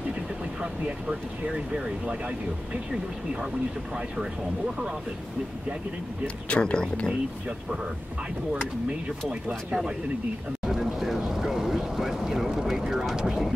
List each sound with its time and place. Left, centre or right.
0.8 s speech: centre
6.2 s speech: left
10.6 s a sound: centre
13.1 s vehicle: centre